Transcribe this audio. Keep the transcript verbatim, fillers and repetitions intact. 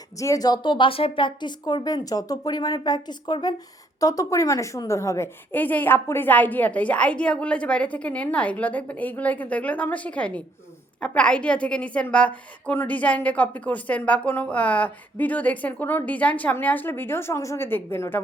যে যত বাসায় প্র্যাকটিস করবেন, যত পরিমাণে প্র্যাকটিস করবেন, তত পরিমাণে সুন্দর হবে। এই যে এই আপুর এই যে আইডিয়াটা, এই যে আইডিয়াগুলো যে বাইরে থেকে নেন না, এগুলো দেখবেন, এইগুলোই কিন্তু, এগুলো তো আমরা শেখাইনি। আপনি আইডিয়া থেকে নিছেন বা কোনো ডিজাইনে কপি করছেন বা কোনো ভিডিও দেখছেন, কোনো ডিজাইন সামনে আসলে ভিডিও সঙ্গে সঙ্গে দেখবেন ওটা।